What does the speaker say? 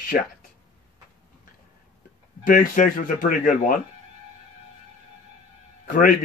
Shot. Big Six was a pretty good one. Great.